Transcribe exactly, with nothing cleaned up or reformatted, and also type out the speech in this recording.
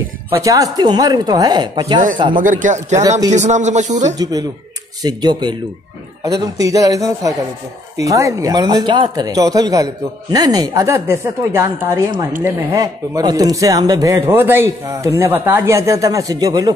पचास की उम्र भी तो है, पचास साल। मगर क्या क्या नाम, किस नाम से मशहूर है? सिज्जू पेलू। सिज्जो पेलू। अच्छा, तुम तीजा चालीसा खा खा लेते हो? खा लिया, मरने क्या करे? चौथा भी खा लेते हो? नहीं नहीं, अगर जैसे तो जानकारी है मोहल्ले में है और तुमसे हमें भेंट हो गई, तुमने बता दिया था मैं सिज्जो पेलू।